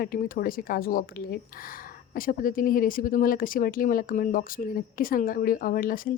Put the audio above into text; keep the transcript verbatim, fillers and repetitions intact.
मी थोडेसे काजू वापरले आहेत. अशा पद्धतीने ही रेसिपी तुम्हाला कशी वाटली मला कमेंट बॉक्समध्ये नक्की सांगा. व्हिडिओ आवडला असेल.